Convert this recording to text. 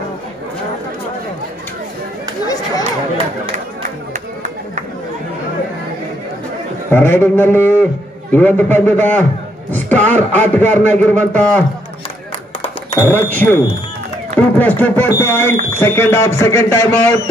Riding ನಲ್ಲಿ ಈ ಒಂದು ಪಂದ್ಯದ star ಆಟಗಾರನಾಗಿರುವಂತಹ Rakshu. 2 + 2 4 point. Second half, second time out.